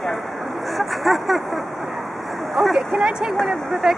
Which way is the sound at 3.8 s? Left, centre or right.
Centre.